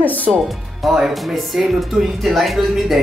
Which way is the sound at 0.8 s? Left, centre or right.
Centre.